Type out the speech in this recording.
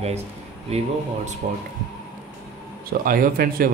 Guys, Vivo hotspot. So I hope friends you have